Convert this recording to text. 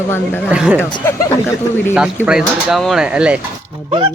വന്നതാണ് കേട്ടോ. നമുക്കപ്പോൾ വീഡിയോയിലേക്ക് പോവാം. സർപ്രൈസ് കൊടുക്കാൻ പോണേ അല്ലേ?